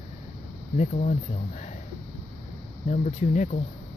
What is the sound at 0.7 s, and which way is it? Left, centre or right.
Speech, left.